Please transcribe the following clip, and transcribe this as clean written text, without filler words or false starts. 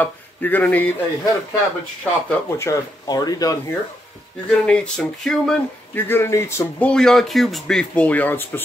You're going to need a head of cabbage chopped up, which I've already done here. You're going to need some cumin. You're going to need some bouillon cubes, beef bouillon.